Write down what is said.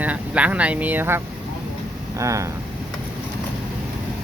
นะฮะร้านข้างในมีนะครับ